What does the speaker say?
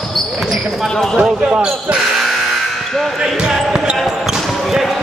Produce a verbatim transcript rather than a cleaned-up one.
Twelve five.